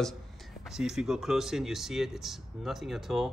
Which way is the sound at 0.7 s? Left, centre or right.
Centre.